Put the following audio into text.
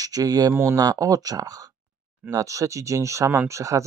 Jemu na oczach. Na trzeci dzień szaman przechadza.